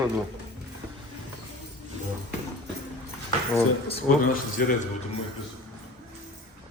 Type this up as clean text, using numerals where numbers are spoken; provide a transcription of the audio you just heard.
Це сходи наш зірець буде, ми.